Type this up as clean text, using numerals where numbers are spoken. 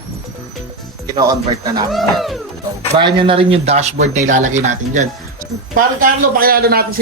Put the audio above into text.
Kino-convert na namin yan. So, try nyo na rin yung dashboard na ilalagay natin dyan. Pare Carlo, pakilala natin si